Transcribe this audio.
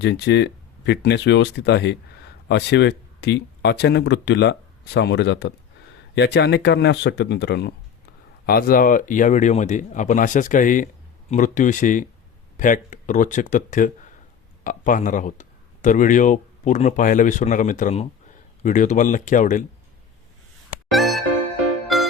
ज्यांचे फिटनेस व्यवस्थित आहे असे व्यक्ती अचानक मृत्यूला सामोरे जातात. याची अनेक कारणे असू शकतात मित्रांनो. आज या व्हिडिओमध्ये आपण अशाच काही मृत्यूविषयी फॅक्ट, रोचक तथ्य पाहणार आहोत. तर व्हिडिओ पूर्ण पाहायला विसरू नका मित्रांनो. व्हिडिओ तुम्हाला नक्की आवडेल.